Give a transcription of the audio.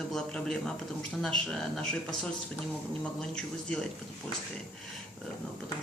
Была проблема, потому что наше посольство не могло ничего сделать под польской, ну, потому.